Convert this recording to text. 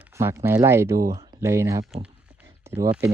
หมักในไร่ดูเลยนะครับผม จะดูว่าเป็น